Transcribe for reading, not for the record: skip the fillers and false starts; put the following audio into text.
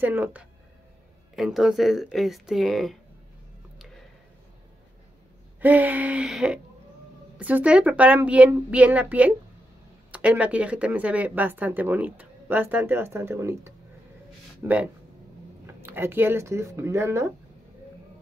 Se nota. Entonces, si ustedes preparan bien, bien la piel, el maquillaje también se ve bastante bonito. Bastante, bastante bonito. Vean. Aquí ya le estoy difuminando.